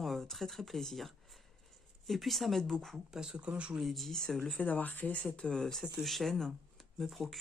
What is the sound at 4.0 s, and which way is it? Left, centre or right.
Speech, centre.